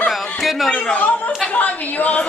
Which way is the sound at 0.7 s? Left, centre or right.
Centre.